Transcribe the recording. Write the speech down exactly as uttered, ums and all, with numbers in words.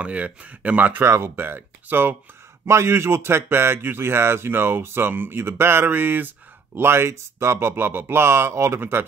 Here in my travel bag. So my usual tech bag usually has, you know, some either batteries, lights, blah, blah, blah, blah, blah, all different types.